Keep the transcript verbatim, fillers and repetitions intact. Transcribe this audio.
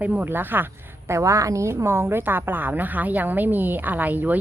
ไปหมดแล้วค่ะ แต่ว่าอันนี้มองด้วยตาเปล่านะคะ ยังไม่มีอะไรยั่ว